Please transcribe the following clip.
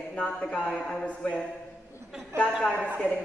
Not the guy I was with. That guy was getting